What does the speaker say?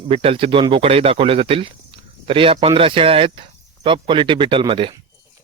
बिटलचे दोन बोकडेही दाखवले जातील. तर या 15 शेळ्या आहेत टॉप क्वालिटी बिटलमध्ये.